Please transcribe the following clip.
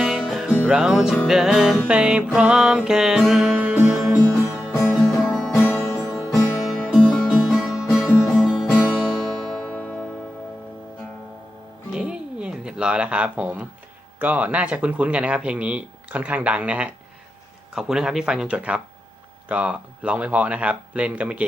เราจะเดินไปพร้อมกัน เอ๊ะเรียบร้อยแล้วครับผม ก็น่าจะคุ้นๆกันนะครับ เพลงนี้ค่อนข้างดังนะฮะ ขอบคุณนะครับที่ฟังจนจบครับ ก็ร้องไม่เพราะนะครับ เล่นก็ไม่เก่ง